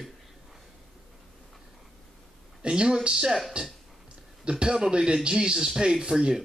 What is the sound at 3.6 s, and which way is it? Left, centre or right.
Speech, right.